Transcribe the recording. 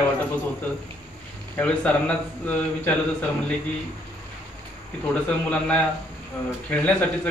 वाटपच होतं. त्यावेळेस सरांनाच विचारलं तर सर म्हणले की थोडंसं मुलांना खेळण्यासाठीचं.